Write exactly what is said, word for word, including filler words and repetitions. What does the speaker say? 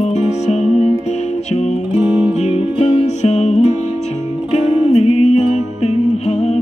手，總要分手。曾跟你約定下。